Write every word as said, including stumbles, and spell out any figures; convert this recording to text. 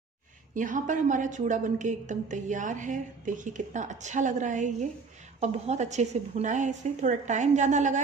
यहाँ पर हमारा चूड़ा बनके एकदम तैयार है। देखिए कितना अच्छा लग रहा है ये, और बहुत अच्छे से भुना है इसे। थोड़ा टाइम ज़्यादा लगा है।